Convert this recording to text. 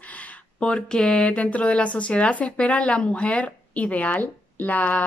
Porque dentro de la sociedad se espera la mujer ideal, la